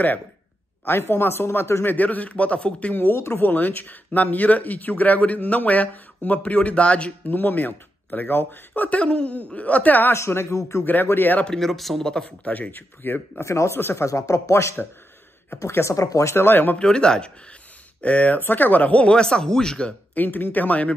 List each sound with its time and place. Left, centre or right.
0.8 s speech: left
1.9 s speech: left
10.1 s speech: left
11.1 s speech: left
11.4 s speech: centre
12.1 s speech: centre
12.4 s speech: left
13.4 s speech: left
13.7 s speech: left
14.0 s speech: left
16.3 s speech: left
16.7 s speech: centre
18.0 s speech: left
20.2 s speech: left